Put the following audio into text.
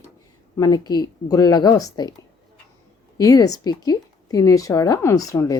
మనకి గుల్లగా వస్తాయి. ఈ రెసిపీకి తినే సోడా అవసరం లేదు.